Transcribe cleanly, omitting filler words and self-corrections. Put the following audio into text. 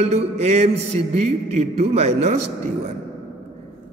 To MCV T2 minus T1.